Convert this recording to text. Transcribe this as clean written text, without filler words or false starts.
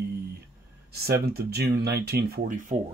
7th of June, 1944.